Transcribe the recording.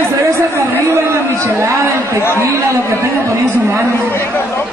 Cerveza para arriba, la michelada, el tequila, lo que tenga por ahí en su mano.